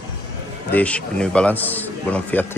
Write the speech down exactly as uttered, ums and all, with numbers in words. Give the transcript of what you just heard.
Değişik bir New Balance. Bunun fiyatı.